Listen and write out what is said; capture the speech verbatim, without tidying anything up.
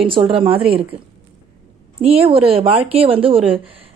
சொல்கிற மாதிரி இருக்குது. நீயே ஒரு வாழ்க்கையே வந்து ஒரு.